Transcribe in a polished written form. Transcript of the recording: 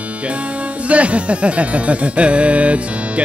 Gesetz.